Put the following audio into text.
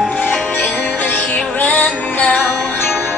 In the here and now.